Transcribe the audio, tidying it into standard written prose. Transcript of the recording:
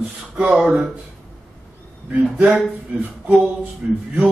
Scarlet, bedecked with gold, with.